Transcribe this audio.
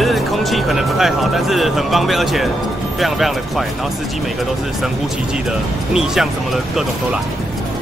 是空气可能不太好，但是很方便，而且非常非常的快。然后司机每个都是神乎其技的，逆向什么的各种都来。